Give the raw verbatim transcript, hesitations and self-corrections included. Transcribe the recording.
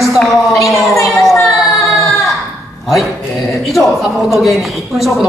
した。ありがとうございました。はい、えー、以上サポート芸人いっぷん勝負の。